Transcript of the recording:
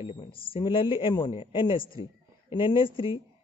Elements. Similarly, ammonia, NH3. In NH3,